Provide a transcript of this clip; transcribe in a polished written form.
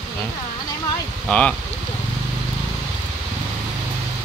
Anh em ơi. Đó.